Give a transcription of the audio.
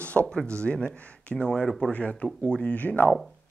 Só para dizer, né, que não era o projeto original.